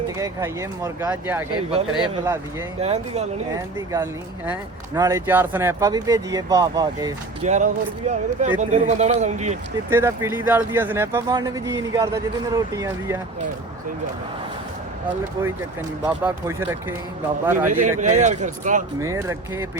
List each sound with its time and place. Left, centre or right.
0.2 s speech: centre
2.8 s speech: right
3.9 s speech: centre
7.4 s speech: right
9.9 s speech: centre
16.0 s speech: centre
17.7 s speech: right
18.9 s speech: centre